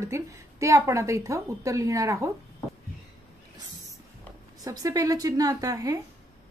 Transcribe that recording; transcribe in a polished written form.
ते आपण आता इथं उत्तर लिहिणार आहोत. सबसे पहला चिन्ह आता है.